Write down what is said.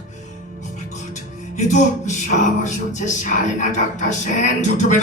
Oh my God, এ তো সব অসুখ যে সারে না ডক্টর সেন। ডক্টর।